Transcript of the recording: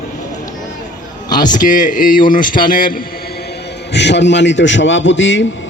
আজকে এই অনুষ্ঠানের সম্মানিত সভাপতি।